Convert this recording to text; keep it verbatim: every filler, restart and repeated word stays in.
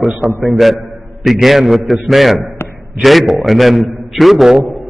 Was something that began with this man, Jabal. And then Jubal.